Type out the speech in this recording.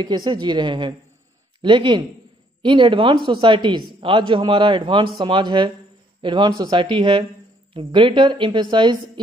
तरीके से जी रहे हैं। लेकिन in advance societies, आज जो हमारा एडवांस समाज है, एडवांस सोसाइटी है, ग्रेटर एम्फेसाइज।